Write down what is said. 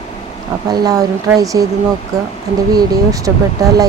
അപ്പോൾ എല്ലാവരും ട്രൈ ചെയ്ത് നോക്കുക. എന്റെ വീഡിയോ ഇഷ്ടപ്പെട്ടാൽ.